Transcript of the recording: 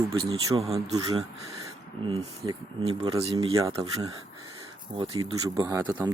Без нічого, дуже як ніби розім'ята вже. От, її дуже багато там.